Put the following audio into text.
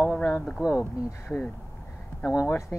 All around the globe need food. And when we're thinking